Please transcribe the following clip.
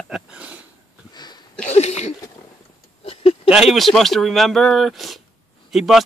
That he was supposed to remember. He busted.